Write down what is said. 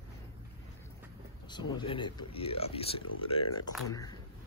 Someone's in it, but yeah, I'll be sitting over there in that corner.